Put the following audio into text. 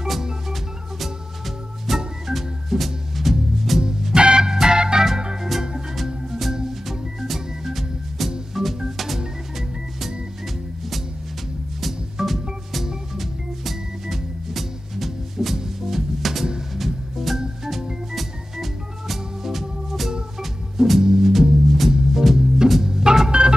(no speech)